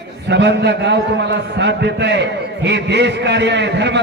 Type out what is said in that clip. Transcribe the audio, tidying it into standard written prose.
सबंध गाव तुम्हाला साथ देत आहे. हे देश कार्य आहे, धर्म.